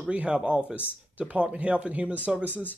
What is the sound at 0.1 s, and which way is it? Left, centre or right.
Speech, right.